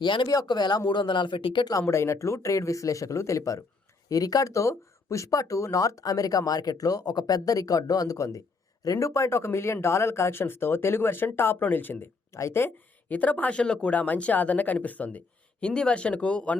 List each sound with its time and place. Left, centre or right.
0.0 s speech: left
0.4 s speech: left
1.8 s speech: left
12.3 s speech: left
13.1 s speech: centre